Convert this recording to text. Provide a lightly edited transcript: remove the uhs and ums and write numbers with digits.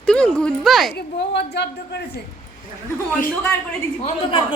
তুমি good boy. বউ ওর জব্দ করেছে, অন্ধকার করে দিয়েছি। অন্ধকার।